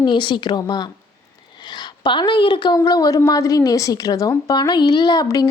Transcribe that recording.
நேசிக்கிறோமா? பணம் இருக்கவங்கள ஒரு மாதிரி நேசிக்கிறதும், பணம் இல்லை அப்படிங்கிற.